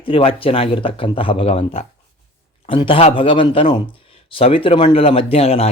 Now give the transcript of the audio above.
ವಾಚ್ಯನಾಗಿರ್ತಕ್ಕಂತಹ ಭಗವಂತ. ಅಂತಹ ಭಗವಂತನು ಸವಿತೃಮಂಡಲ ಮಧ್ಯಗನಾಗಿ.